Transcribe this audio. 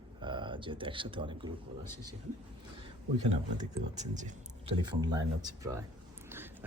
যেহেতু একসাথে অনেকগুলো কল আসে সেখানে। ওইখানে আপনারা দেখতে পাচ্ছেন যে টেলিফোন লাইন আছে প্রায়।